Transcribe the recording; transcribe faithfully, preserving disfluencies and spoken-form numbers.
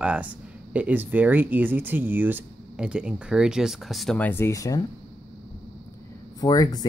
S. It is very easy to use and it encourages customization. For example,